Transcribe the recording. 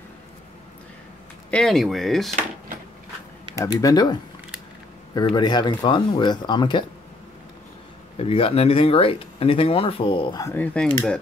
Anyways, how have you been doing? Everybody having fun with Amonkhet? Have you gotten anything great? Anything wonderful? Anything that